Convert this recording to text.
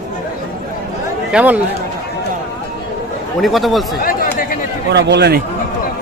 কেমন? উনি কত বলছে? ওরা বলেনি।